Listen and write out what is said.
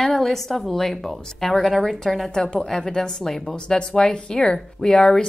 And a list of labels. And we're gonna return a tuple evidence labels. That's why here we are